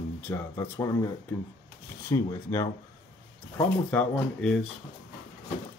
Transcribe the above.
And that's what I'm going to continue with. Now, the problem with that one is